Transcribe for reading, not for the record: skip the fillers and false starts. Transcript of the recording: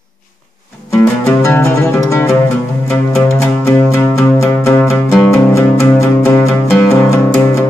(no speech)